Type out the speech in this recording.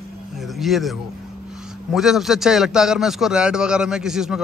ये देखो, मुझे सबसे अच्छा ये लगता है अगर मैं इसको रेड वगैरह में किसी उसमें।